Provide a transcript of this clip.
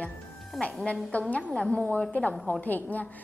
Các bạn nên cân nhắc là mua cái đồng hồ thiệt nha.